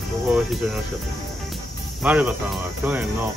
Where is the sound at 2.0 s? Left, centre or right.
Centre.